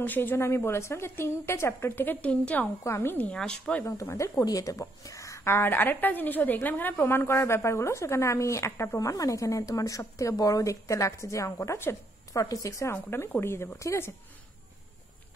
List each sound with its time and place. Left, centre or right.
0.0 s a woman's voice: left
2.2 s a woman's voice: centre
2.8 s a woman's voice: left
3.3 s speech: centre
3.8 s a woman's voice: left
12.9 s a woman's voice: left